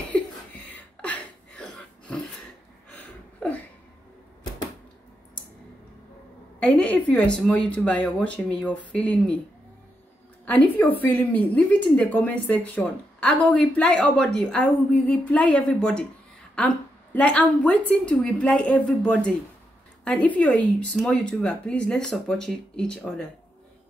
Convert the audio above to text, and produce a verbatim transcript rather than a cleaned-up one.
I know if you're a small YouTuber, you're watching me, you're feeling me. And if you're feeling me, leave it in the comment section. I go reply everybody. I will reply everybody. I'm like, I'm waiting to reply everybody. And if you're a small YouTuber, please let's support each other.